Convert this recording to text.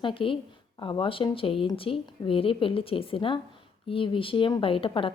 జ్యోత్స్నకి abortion చేయించి వేరే పెళ్లి చేసినా ఈ విషయం బయటపడక.